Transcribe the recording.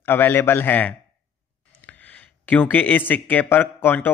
available हैं, क्योंकि इस सिक्के पर